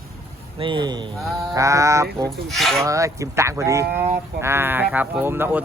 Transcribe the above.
นี่ครับผมโอ้ยกิมตังพอดี ครับผมนะโอ